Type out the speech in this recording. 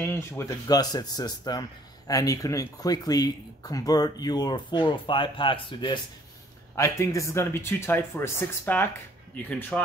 With a gusset system, and you can quickly convert your 4 or 5 packs to this. I think this is going to be too tight for a 6 pack. You can try.